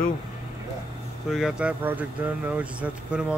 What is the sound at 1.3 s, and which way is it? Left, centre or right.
Speech, centre.